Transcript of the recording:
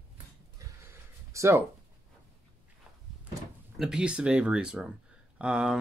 So, the piece of Avery's room.